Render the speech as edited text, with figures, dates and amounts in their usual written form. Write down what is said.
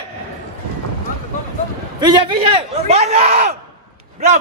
Φύγε, φύγε! Πάνω! Μπράβο!